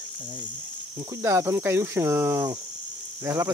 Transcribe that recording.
Peraí. Com cuidado pra não cair no chão. Leva lá pra